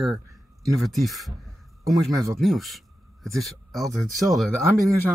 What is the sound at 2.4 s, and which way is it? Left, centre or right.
Speech, centre.